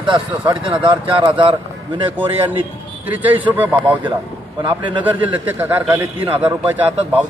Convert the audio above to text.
3500, 4000. Vinay कोरे यांनी 43 रुपये भाव दिला, पण आपले नगर जिल्ह्यात ते कारखाने 3000 रुपयाच्या आतच भाव.